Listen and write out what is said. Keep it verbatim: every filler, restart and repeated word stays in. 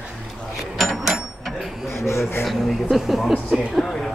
And he does that, and then he gets up and bonks his head.